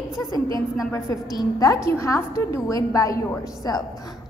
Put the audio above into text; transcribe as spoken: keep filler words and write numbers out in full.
से sentence number fifteen तक you have to do it by yourself.